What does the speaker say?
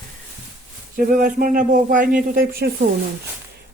Żeby was można było fajnie tutaj przesunąć.